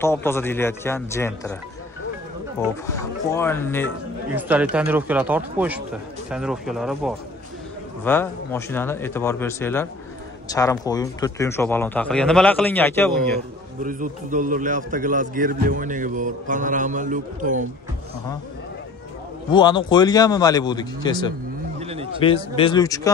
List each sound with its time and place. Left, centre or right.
0.0 s a man's voice: centre
13.8 s a man's voice: centre
19.5 s a man's voice: centre
21.7 s a sound: centre
22.2 s a man's voice: centre